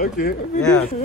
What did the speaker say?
Okay. Yeah.